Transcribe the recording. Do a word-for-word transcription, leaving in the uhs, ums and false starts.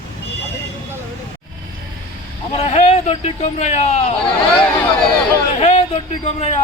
అమర హే దొడ్డి కొమరయ్య, అమర హే దొడ్డి కొమరయ్య.